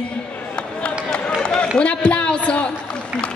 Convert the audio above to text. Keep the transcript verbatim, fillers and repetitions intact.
Un applauso.